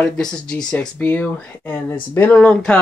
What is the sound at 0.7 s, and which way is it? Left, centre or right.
Speech, left.